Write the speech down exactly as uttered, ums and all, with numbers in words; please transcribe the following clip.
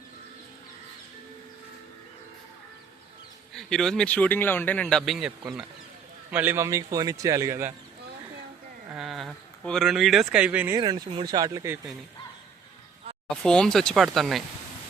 ఈరోజు మీరు షూటింగ్లో ఉంటే నేను డబ్బింగ్ చెప్పుకున్నా, మళ్ళీ మమ్మీకి ఫోన్ ఇచ్చేయాలి కదా. ఆ, ఒక రెండు వీడియోస్కి అయిపోయినాయి, రెండు మూడు షార్ట్లకి అయిపోయినాయి. ఆ ఫోమ్స్ వచ్చి పడుతున్నాయి.